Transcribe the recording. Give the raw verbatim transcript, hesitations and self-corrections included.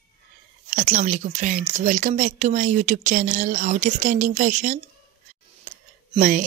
अस्सलाम वालेकुम friends, welcome back to my YouTube channel Outstanding Fashion. मैं।